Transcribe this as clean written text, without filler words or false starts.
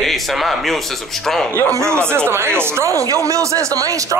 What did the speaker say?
Hey, son, my immune system strong. Your immune system ain't strong. Your immune system ain't strong.